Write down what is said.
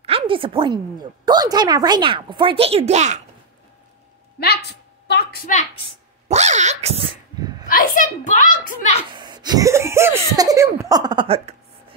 I'm disappointed in you. Go in timeout right now before I get your dad. Max, box Max. Box? I said box Max. You keep saying box.